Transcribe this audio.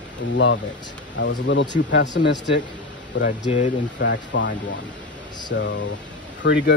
Love it. I was a little too pessimistic, but I did in fact find one. So pretty good.